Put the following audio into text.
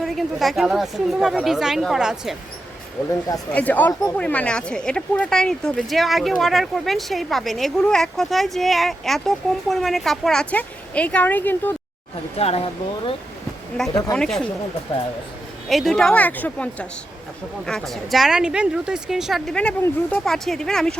কিন্তু দেখেন খুব সুন্দরভাবে ডিজাইন করা আছে। গোল্ডেন কাজ করা। এই যে অল্প পরিমাণে আছে, এটা পুরোটাই নিতে হবে। যে আগে অর্ডার করবেন সেই পাবেন। এগুলো এক কথায় যে এত কম পরিমাণে কাপড় আছে এই কারণে কিন্তু থাকছে 2.5 হাত বহরে। দেখেন অনেক সুন্দর। 150 টাকা। এই দুটাও 150। 150। আচ্ছা, যারা নেবেন দ্রুত স্ক্রিনশট দিবেন এবং দ্রুত পাঠিয়ে দিবেন। আমি।